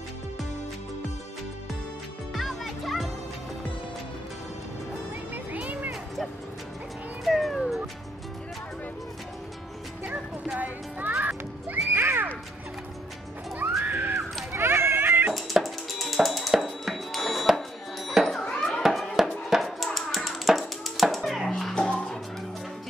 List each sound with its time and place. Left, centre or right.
2.3 s music: centre
5.3 s music: right
7.2 s cat: centre
7.5 s music: centre
10.0 s music: right
11.7 s neigh: right
13.6 s music: right
14.5 s a sound: right
15.6 s music: centre
18.1 s a sound: centre
21.5 s music: centre